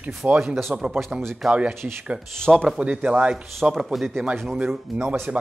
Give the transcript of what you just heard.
Que fogem da sua proposta musical e artística só pra poder ter like, só pra poder ter mais número, não vai ser bacana.